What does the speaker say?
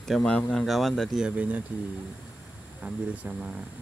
Oke, maaf kawan-kawan, tadi HP-nya diambil sama.